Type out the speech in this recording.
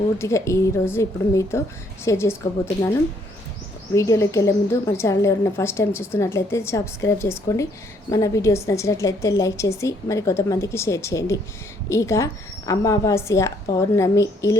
పూర్తిగా ఈరోజు ఇప్పుడు మీతో షేర్ చేసుకోబోతున్నాను. వీడియోలోకి వెళ్ళే ముందు మన ఛానల్ ఎవరైనా ఫస్ట్ టైం చూస్తున్నట్లయితే సబ్స్క్రైబ్ చేసుకోండి. మన వీడియోస్ నచ్చినట్లయితే లైక్ చేసి మరి కొంతమందికి షేర్ చేయండి. ఇక అమావాస్య, పౌర్ణమి ఇలా.